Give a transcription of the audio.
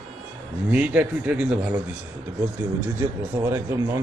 Mid আর Twitter কিন্তু ভালো দিছে, এটা বলতে হবে, যদিও ক্রসওভার একদম নন।